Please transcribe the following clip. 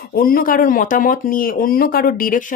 অন্য কারোর মতামত নিয়ে, অন্য কারোর ডিরেকশন।